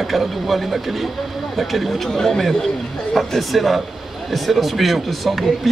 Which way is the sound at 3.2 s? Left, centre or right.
Centre.